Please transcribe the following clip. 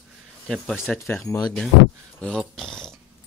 T'aimes pas ça de faire mode, hein? Oh.